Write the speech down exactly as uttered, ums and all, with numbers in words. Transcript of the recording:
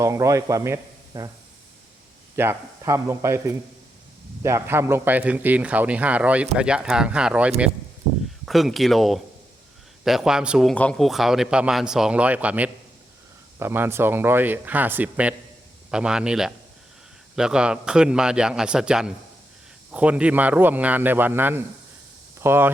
องร้อยกว่าเมตรนะ จากถ้ำลงไปถึง จากถ้ำลงไปถึงตีนเขานี่ห้าร้อยระยะทางห้าร้อยเมตร ครึ่งกิโล แต่ความสูงของภูเขาในประมาณสองร้อยกว่าเมตร ประมาณสองร้อยห้าสิบเมตร ประมาณนี้แหละ แล้วก็ขึ้นมาอย่างอัศจรรย์ คนที่มาร่วมงานในวันนั้น พอ